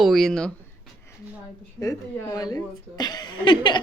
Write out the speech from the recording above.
Хэллоуину. Да, и почему-то я работаю.